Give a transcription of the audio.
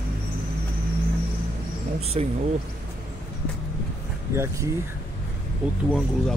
Monsenhor. E aqui outro ângulo da